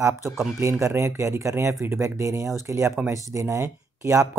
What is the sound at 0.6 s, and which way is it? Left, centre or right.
Speech, right.